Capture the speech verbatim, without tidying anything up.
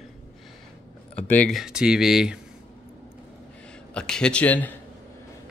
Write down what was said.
A big T V, a kitchen.